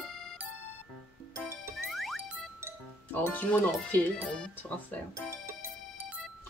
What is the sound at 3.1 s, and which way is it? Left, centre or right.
Speech, centre.